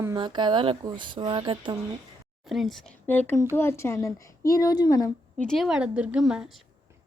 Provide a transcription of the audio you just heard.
కథలకు స్వాగతము. Friends, welcome to our channel. ఈరోజు మనం విజయవాడ దుర్గమ్మ.